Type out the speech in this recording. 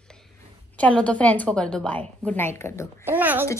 चलो तो फ्रेंड्स को कर दो bye, good night कर दो। तो।